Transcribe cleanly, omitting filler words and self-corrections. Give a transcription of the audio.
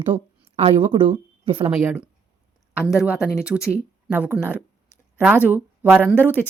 ఆ యువకుడు విఫలమయ్యాడు. అందరూ అతనిని చూచి నవ్వుకున్నారు. రాజు వారందరూ తెచ్చిన.